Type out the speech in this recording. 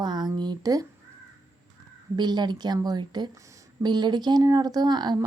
വാങ്ങിയിട്ട് ബില്ലടിക്കാൻ പോയിട്ട് ബില്ലടിക്കാനടുത്ത്.